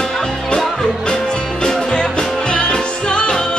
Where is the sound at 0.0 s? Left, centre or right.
Centre.